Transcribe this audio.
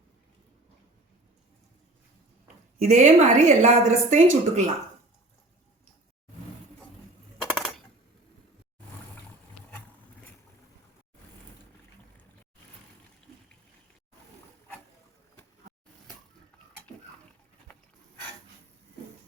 இதே மாதிரி எல்லா அதிரசத்தையும் சுட்டுக்கலாம்.